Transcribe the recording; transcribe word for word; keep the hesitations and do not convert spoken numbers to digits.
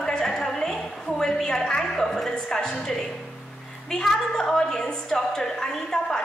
Pankaj Athawale, who will be our anchor for the discussion today. We have in the audience Doctor Anita Patil.